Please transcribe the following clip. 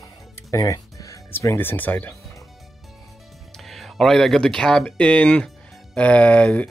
Anyway, let's bring this inside. All right, I got the cab in.